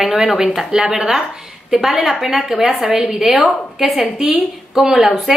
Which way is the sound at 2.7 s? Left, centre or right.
Right.